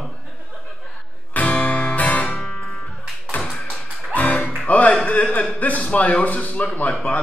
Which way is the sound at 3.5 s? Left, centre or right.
Centre.